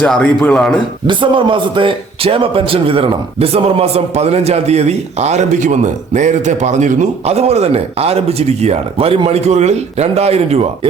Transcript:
അറിയിപ്പുകളാണ്. December മാസത്തെ ക്ഷേമ pension വിതരണം ഡിസംബർ മാസം 15-ാം തീയതി ആരംഭിക്കുമെന്ന് നേരത്തെ പറഞ്ഞിരുന്നു. അതുപോലെ തന്നെ ആരംഭിച്ചിരിക്കുകയാണ്. വരും മണിക്കൂറുകളിൽ 2000 രൂപ.